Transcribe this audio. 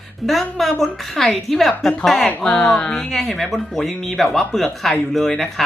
นั่งมาบนไข่ที่แบบเพิ่งแตกออกนี่ไงเห็นไหมบนหัวยังมีแบบว่าเปลือกไข่อยู่เลยนะคะ